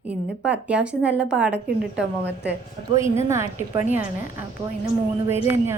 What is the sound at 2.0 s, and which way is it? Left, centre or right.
Speech, right.